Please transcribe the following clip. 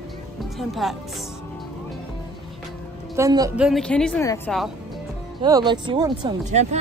Tampax. Then the candy's in the next aisle. Oh, Lex, you want some Tampax?